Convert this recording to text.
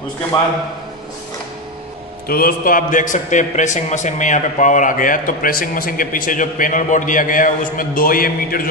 उसके बाद तो दोस्तों आप देख सकते हैं प्रेसिंग मशीन में यहाँ पे पावर आ गया। तो प्रेसिंग मशीन के पीछे जो पैनल बोर्ड दिया गया है उसमें दो ये मीटर जो